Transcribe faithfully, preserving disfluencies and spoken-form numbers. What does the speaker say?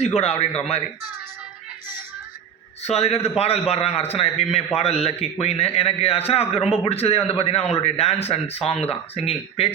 கூட அப்படின்ற மாதிரி. ஸோ அதுக்கடுத்து பாடல் பாடுறாங்க அர்ச்சனா. எப்பயுமே பாடல் லக்கி குயின். எனக்கு அர்ச்சனாவுக்கு ரொம்ப பிடிச்சதே வந்து பார்த்தீங்கன்னா அவங்களுடைய dance and song தான், சிங்கிங். பேச்சு.